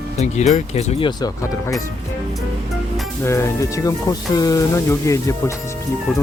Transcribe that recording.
길을 계속 이어서 가도록 하겠습니다. 네, 이제 지금 코스는 여기에 이제 보시다시피.